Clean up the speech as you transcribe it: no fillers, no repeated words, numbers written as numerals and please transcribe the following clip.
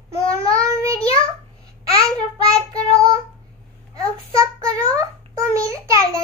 More more video and subscribe करो, सब करो तो मेरे चैनल।